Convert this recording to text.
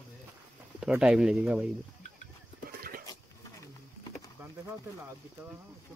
थोड़ा टाइम लगेगा भाई इधर।